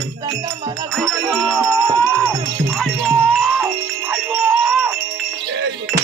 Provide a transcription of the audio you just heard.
தங்க மர. ஐயோ ஐயோ ஐயோ.